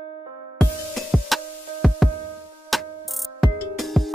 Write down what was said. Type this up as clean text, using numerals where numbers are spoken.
(no speech)